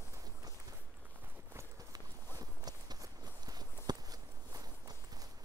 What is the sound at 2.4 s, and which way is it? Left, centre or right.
Walk, right.